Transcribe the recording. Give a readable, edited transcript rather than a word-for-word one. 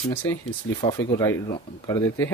इसमें से इस लिफाफे को राइट कर देते हैं।